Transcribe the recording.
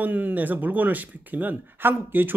에서 물건을 시키면 한국.